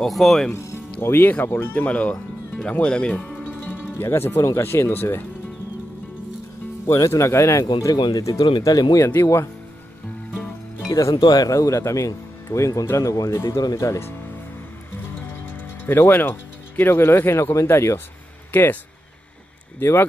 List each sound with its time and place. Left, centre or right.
0.0 s speech: centre
1.0 s speech: left
3.2 s music: left
4.0 s speech: left
4.9 s speech: left
6.9 s speech: left
9.1 s speech: left
11.0 s speech: left
15.4 s speech: left
18.5 s speech: left
19.8 s speech: left